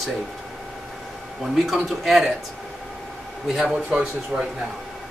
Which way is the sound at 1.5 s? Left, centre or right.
Centre.